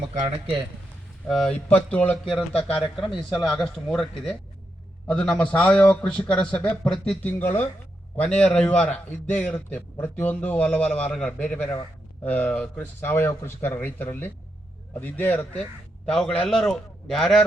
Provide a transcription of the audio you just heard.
ಕಾರಣಕ್ಕೆ 27ಕ್ಕೆ ಇರೋಂಥ ಕಾರ್ಯಕ್ರಮ ಈ ಸಲ ಆಗಸ್ಟ್ 3ಕ್ಕಿದೆ. ಅದು ನಮ್ಮ ಸಾವಯವ ಕೃಷಿಕರ ಸಭೆ ಪ್ರತಿ ತಿಂಗಳು ಕೊನೆಯ ರವಿವಾರ ಇದ್ದೇ ಇರುತ್ತೆ. ಪ್ರತಿಯೊಂದು ಹೊಲ ಹೊಲ ವಾರಗಳು ಬೇರೆ ಬೇರೆ ಸಾವಯವ ಕೃಷಿಕರ ರೈತರಲ್ಲಿ ಅದು ಇದ್ದೇ ಇರುತ್ತೆ. ತಾವುಗಳೆಲ್ಲರೂ ಯಾರ್ಯಾರು.